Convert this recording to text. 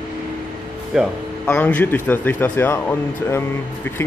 Ja, arrangiert sich das ja und wir kriegen.